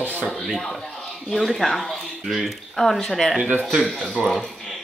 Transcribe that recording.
Så lite. Jo, det kan jag. Du Ja, nu känner jag det. Du inte ens tuggat på den.